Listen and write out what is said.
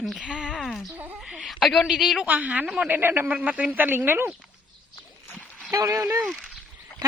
ค่ะ เอาโยนดีๆลูกอาหารทั้งหมดเนี่ยมันมาเต็มตลิ่งเลยลูก เร็วเร็วเร็ว